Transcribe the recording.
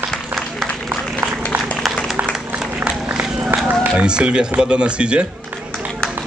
Pani Sylwia chyba do nas idzie.